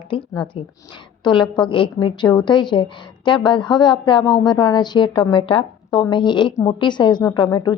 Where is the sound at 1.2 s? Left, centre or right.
Centre.